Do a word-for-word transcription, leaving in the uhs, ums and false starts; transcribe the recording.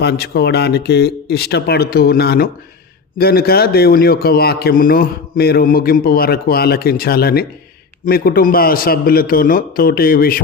పంచుకోవడానికి ఇష్టపడుతూ ఉన్నాను. గనుక దేవుని యొక్క వాక్యమును మీరు ముగింపు వరకు ఆలకించాలని, మీ కుటుంబ సభ్యులతోనూ తోటి విశ్వ.